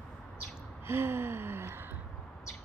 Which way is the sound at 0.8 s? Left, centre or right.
Right.